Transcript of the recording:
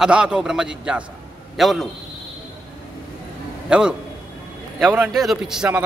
అధాతో బ్రహ్మ జిజ్ఞాస. ఎవరు నువ్వు? ఎవరు ఎవరు అంటే ఏదో పిచ్చి సమాధానం.